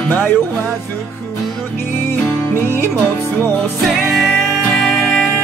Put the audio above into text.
迷わず古い荷物を。